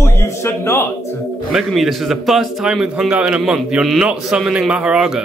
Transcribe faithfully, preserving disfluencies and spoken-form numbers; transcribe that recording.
You should not. Megumi, this is the first time we've hung out in a month. You're not summoning Mahoraga.